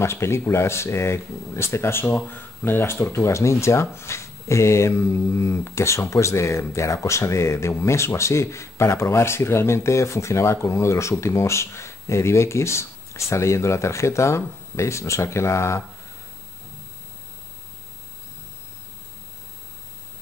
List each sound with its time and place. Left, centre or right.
0.0 s speech: left